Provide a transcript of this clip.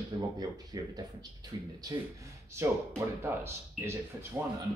Simply won't be able to hear the difference between the two. So what it does is it puts one on